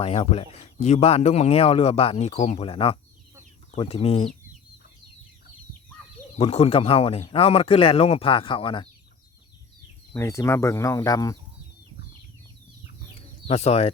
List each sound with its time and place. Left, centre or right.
0.0 s speech: left
6.3 s speech: left
10.1 s speech: centre
13.5 s speech: left